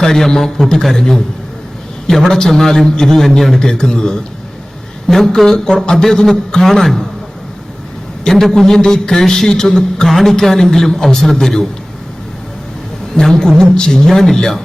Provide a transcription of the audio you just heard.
അമ്മ പൊട്ടിക്കരഞ്ഞു. എവിടെ ചെന്നാലും ഇത് തന്നെയാണ് കേൾക്കുന്നത്. ഞങ്ങൾക്ക് അദ്ദേഹത്തൊന്ന് കാണാൻ, എന്റെ കുഞ്ഞിന്റെ ഈ കേസ് ഷീറ്റ് ഒന്ന് കാണിക്കാനെങ്കിലും അവസരം തരൂ, ഞങ്ങൾക്കൊന്നും ചെയ്യാനില്ല.